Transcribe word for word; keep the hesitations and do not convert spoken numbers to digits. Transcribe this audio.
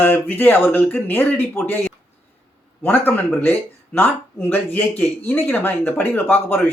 விஜய் அவர்களுக்கு நேரடி போட்டியாக. வணக்கம் நண்பர்களே, நான் உங்கள் ஏகே. இன்னைக்கு நம்ம இந்த பதிவில் பார்க்க போற.